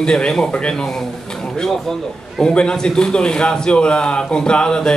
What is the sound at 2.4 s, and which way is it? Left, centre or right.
A man's voice, centre.